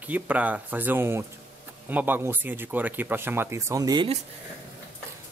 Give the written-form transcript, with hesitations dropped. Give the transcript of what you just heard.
Aqui pra fazer uma baguncinha de cor aqui pra chamar a atenção deles.